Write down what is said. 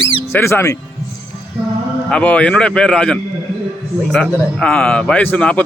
சரி சாமி. அப்போது என்னுடைய பேர் ராஜன். வயசு 40.